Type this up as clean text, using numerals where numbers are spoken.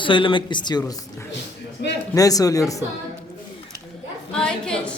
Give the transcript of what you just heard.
Söylemek istiyoruz. Ne söylüyorsun? I can.